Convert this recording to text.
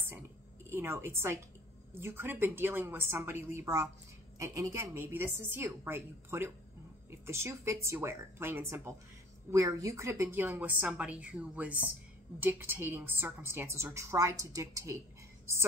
You know, it's like you could have been dealing with somebody, Libra, and again, maybe this is you, right? You put it, if the shoe fits, you wear it, plain and simple. Where you could have been dealing with somebody who was dictating circumstances or tried to dictate